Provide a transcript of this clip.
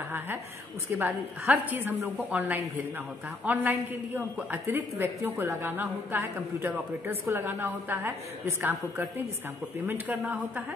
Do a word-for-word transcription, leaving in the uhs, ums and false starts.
रहा है। उसके बाद हर चीज़ हम लोगों को ऑनलाइन भेजना होता है। ऑनलाइन के लिए हमको अतिरिक्त व्यक्तियों को लगाना होता है, कंप्यूटर ऑपरेटर्स को लगाना होता है, जिस काम को करते हैं, जिस काम को पेमेंट करना होता है।